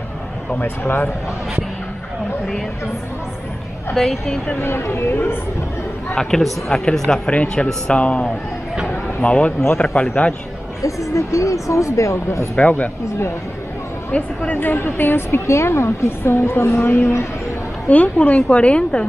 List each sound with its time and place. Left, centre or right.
0.6 s a woman's voice: left
3.9 s a woman's voice: centre
4.6 s a woman's voice: left
6.7 s a woman's voice: centre; by 10.3 s left
10.8 s speech: left
12.5 s speech: left
14.1 s a woman's voice: left
14.6 s a woman's voice: left
17.8 s a woman's voice: left